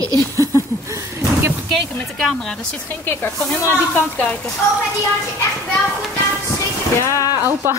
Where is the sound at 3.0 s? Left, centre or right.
Left.